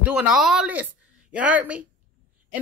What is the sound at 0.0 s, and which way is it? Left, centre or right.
A woman's voice, centre.